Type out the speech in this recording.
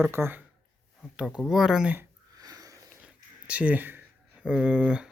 Отак обварений. Ці.